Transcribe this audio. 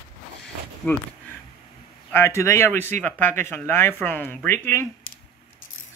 Good. Today I received a package online from Bricklin.